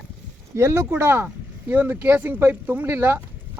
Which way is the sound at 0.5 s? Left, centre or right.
Right.